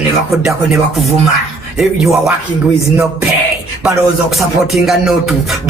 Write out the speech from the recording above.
Ne bakuddako ne bakuvuma, "You are working with no pay." Balowooza okusupportinga notu.